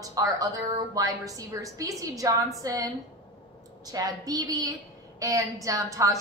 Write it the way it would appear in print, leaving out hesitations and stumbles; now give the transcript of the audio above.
Our other wide receivers, Bisi Johnson, Chad Beebe, and Taj.